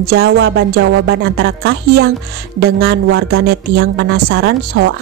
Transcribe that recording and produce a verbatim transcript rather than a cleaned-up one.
Jawaban-jawaban antara Kahiyang dengan warganet yang penasaran soal.